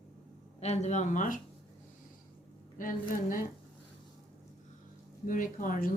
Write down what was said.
Eldiven var. Eldivenle börek harcını.